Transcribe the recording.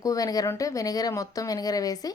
ఎక్కువ వెనిగర్ ఉంటే వెనిగర్ మొత్తం వెనిగర్ వేసి.